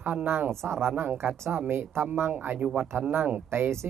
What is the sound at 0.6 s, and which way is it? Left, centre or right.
Speech, right.